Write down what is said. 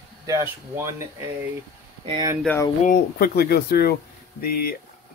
1A, and we'll quickly go through the